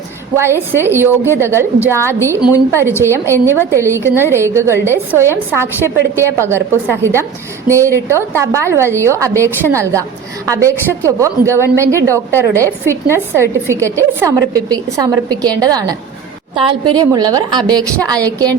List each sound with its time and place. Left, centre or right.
0.3 s a woman's voice: centre